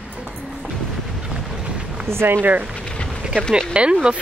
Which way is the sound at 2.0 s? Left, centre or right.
Right.